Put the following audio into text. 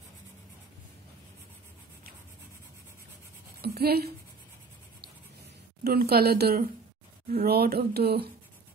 Okay, don't color the rod of the